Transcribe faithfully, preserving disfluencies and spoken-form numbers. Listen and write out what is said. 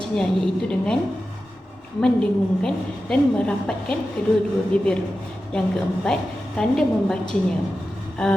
Iaitu dengan mendengungkan dan merapatkan kedua-dua bibir. Yang keempat, tanda membacanya.